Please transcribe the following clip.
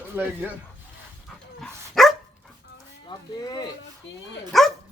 แรงเยอะ ล็อกกี้